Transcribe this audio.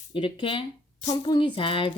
이렇게 통풍이 잘